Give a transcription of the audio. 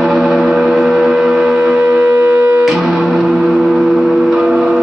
(no speech)